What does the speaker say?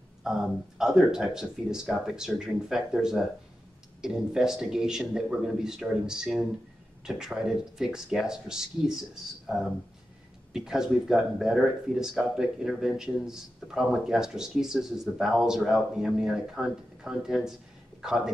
Other types of fetoscopic surgery. In fact, there's an investigation that we're going to be starting soon to try to fix gastroschisis. Because we've gotten better at fetoscopic interventions, the problem with gastroschisis is the bowels are out in the amniotic contents. They